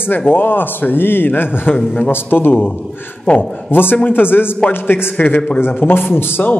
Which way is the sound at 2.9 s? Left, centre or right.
Left.